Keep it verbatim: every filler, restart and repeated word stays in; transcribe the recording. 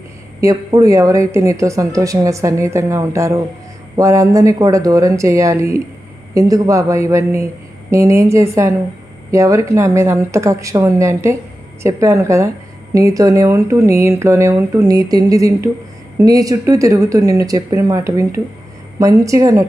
ఎప్పుడు ఎవరైతే నీతో సంతోషంగా సన్నిహితంగా ఉంటారో వారందరినీ కూడా దూరం చేయాలి. ఎందుకు బాబా ఇవన్నీ? నేనేం చేశాను? ఎవరికి నా మీద అంత కక్ష ఉంది అంటే చెప్పాను కదా, నీతోనే ఉంటూ, నీ ఇంట్లోనే ఉంటూ, నీ తిండి తింటూ, నీ చుట్టూ తిరుగుతూ, నిన్ను చెప్పిన మాట వింటూ మంచిగా.